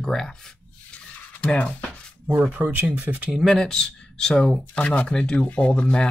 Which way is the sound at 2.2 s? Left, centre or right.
Right.